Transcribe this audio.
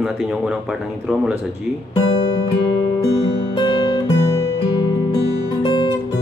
Natin yung unang part ng intro mula sa G.